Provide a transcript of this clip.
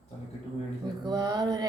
തലക്കെട്ട് പോയി അടിക്കാം. മിക്കവാറും ഒരു.